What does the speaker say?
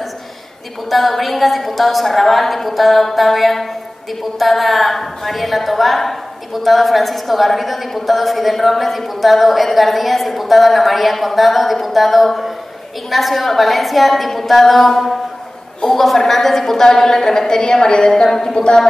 Diputado Bringas, diputado Zarrabal, diputada Octavia, diputada Mariela Tobar, diputado Francisco Garrido, diputado Fidel Robles, diputado Edgar Díaz, diputada Ana María Condado, diputado Ignacio Valencia, diputado Hugo Fernández, diputado Julen Rementería, María del Carmen, diputada.